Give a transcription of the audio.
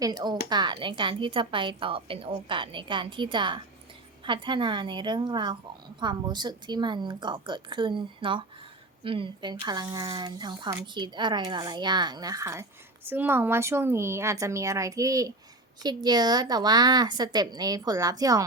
เป็นโอกาสในการที่จะไปต่อ เป็นโอกาสในการที่จะ พัฒนาในเรื่องราวของความรู้สึกที่มันก่อเกิดขึ้นเนาะ เป็นพลังงานทางความคิดอะไรหลาย ๆ อย่างนะคะ ซึ่งมองว่าช่วงนี้อาจจะมีอะไรที่คิดเยอะ แต่ว่า step ในผลลัพธ์ที่ออก